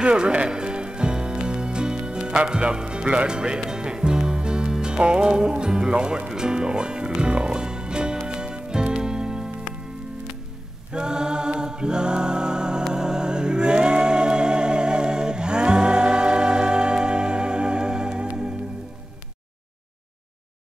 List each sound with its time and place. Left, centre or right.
0.0 s speech: right
0.5 s music: right
10.9 s a capella: right
12.9 s music: centre